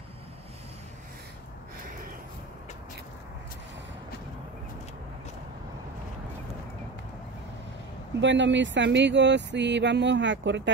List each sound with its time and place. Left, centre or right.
8.2 s speech: right